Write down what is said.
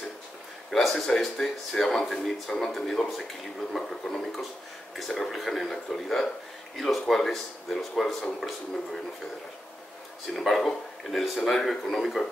Gracias a este se han mantenido los equilibrios macroeconómicos que se reflejan en la actualidad y de los cuales aún presume el gobierno federal. Sin embargo, en el escenario económico